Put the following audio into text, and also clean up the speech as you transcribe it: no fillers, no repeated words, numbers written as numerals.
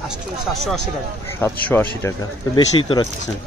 780 টাকা। 780 টাকা, তো বেশিই তো রাখছেন।